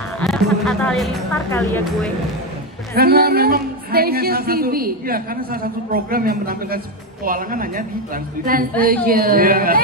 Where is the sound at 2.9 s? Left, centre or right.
Right.